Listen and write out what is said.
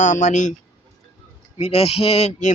মানে বিদেশে যে।